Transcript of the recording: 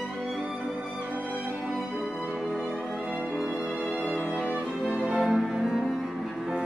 (no speech)